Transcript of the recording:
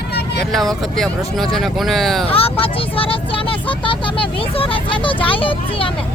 કેટલા વખતથી આ પ્રશ્નો છે ને કોને? આ 25 વર્ષથી અમે સતત, અમે 20 વર્ષથી તો જાય જ છીએ અમે.